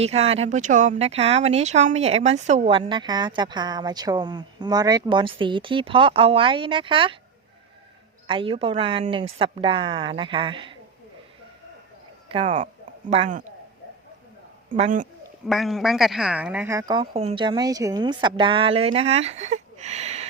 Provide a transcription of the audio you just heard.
ดีค่ะท่านผู้ชมนะคะ วันนี้ช่องแม่ใหญ่เอ็กบ้านสวนนะคะ จะพามาชมเมล็ดบอนสีที่เพาะเอาไว้นะคะ อายุประมาณ1สัปดาห์นะคะ ก็บางกระถางนะคะ ก็คงจะไม่ถึงสัปดาห์เลยนะคะ